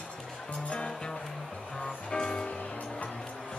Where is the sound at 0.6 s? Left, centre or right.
Left.